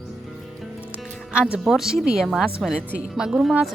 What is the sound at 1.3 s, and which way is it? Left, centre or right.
Speech, centre.